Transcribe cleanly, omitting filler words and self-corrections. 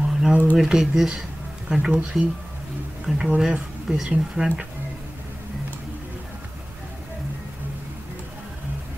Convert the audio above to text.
Now we will take this, Control C, Control F, paste in front.